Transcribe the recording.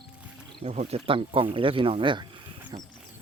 เดี๋ยวผมจะตั้งกล้องไว้เด้อพี่น้องเด้อครับ